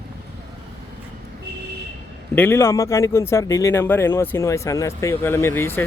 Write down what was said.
ఢిల్లీలో అమ్మకానికి ఉంది sir. Delhi number, NOC, invoice అన్నీ వస్తాయి. ఒకవేళ మీరు రిజిస్ట్రేషన్.